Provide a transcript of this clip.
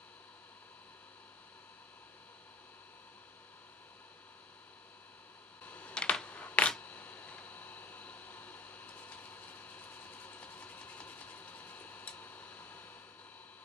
(no speech)